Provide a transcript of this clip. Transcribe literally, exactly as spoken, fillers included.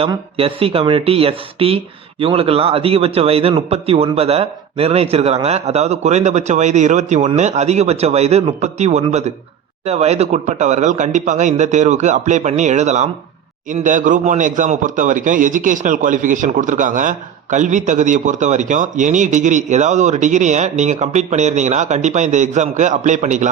M, SC community, ST இவங்களுக்கெல்லாம் அதிகபட்ச வயது முப்பத்தி ஒன்பதை நிர்ணயிச்சிருக்கிறாங்க. அதாவது குறைந்தபட்ச வயது இருபத்தி ஒன்று, அதிகபட்ச வயது முப்பத்தி ஒன்பது. இந்த வயதுக்குட்பட்டவர்கள் கண்டிப்பாக இந்த தேர்வுக்கு அப்ளை பண்ணி எழுதலாம். இந்த குரூப் ஒன் எக்ஸாமை பொறுத்த வரைக்கும் எஜுகேஷனல் குவாலிஃபிகேஷன் கொடுத்துருக்காங்க. கல்வி தகுதியை பொறுத்த வரைக்கும் எனி டிகிரி, ஏதாவது ஒரு டிகிரியை நீங்கள் கம்ப்ளீட் பண்ணியிருந்தீங்கன்னா கண்டிப்பாக இந்த எக்ஸாமுக்கு அப்ளை பண்ணிக்கலாம்.